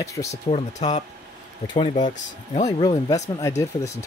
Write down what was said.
Extra support on the top for 20 bucks. The only real investment I did for this entire